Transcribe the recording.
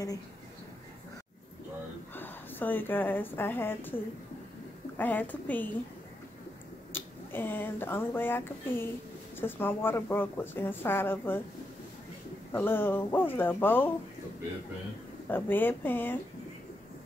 So you guys, I had to pee, and the only way I could pee, since my water broke, was inside of a little, what was it, a bowl? A bedpan. A bedpan.